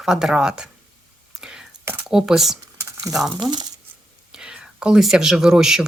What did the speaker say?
Квадрат. Так, опис дам вам. Колись я вже вирощувала.